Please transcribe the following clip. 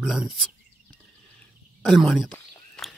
كوبلنز ألمانيا.